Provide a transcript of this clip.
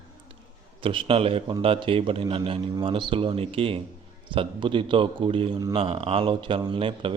తృష్ణ లేకుండా చేయబడిన నీ మనస్సులోనికి సద్బుద్ధితో కూడియున్న ఆలోచనలే.